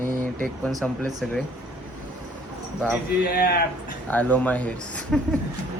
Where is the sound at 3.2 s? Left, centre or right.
Left.